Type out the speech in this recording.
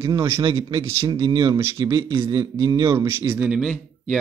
Hoşuna gitmek için dinliyormuş izlenimi.